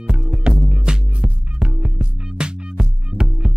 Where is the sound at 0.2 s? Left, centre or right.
Centre.